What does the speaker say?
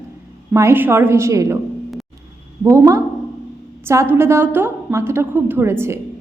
মায়ের স্বর ভেসে এলো, বৌমা চা তুলে দাও তো, মাথাটা খুব ধরেছে।